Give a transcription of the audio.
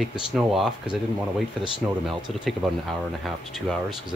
Take the snow off because I didn't want to wait for the snow to melt. It'll take about an hour and a half to 2 hours because